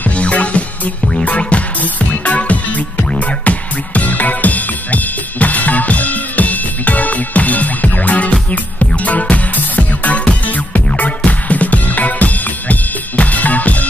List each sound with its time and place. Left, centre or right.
0.1 s music: left